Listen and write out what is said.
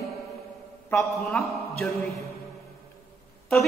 प्राप्त होना जरूरी है। तभी।